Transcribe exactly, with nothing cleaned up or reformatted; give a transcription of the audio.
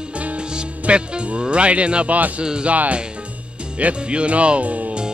Spit right in the boss's eye, if you know.